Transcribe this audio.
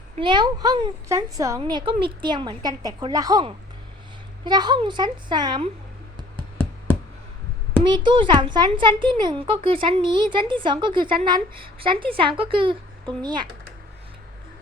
แล้วห้องชั้นสองเนี่ยก็มีเตียงเหมือนกันแต่คนละห้อง และห้องชั้นสาม มีตู้สามชั้น ชั้นที่หนึ่งก็คือชั้นนี้ ชั้นที่สองก็คือชั้นนั้น ชั้นที่สามก็คือตรงเนี้ย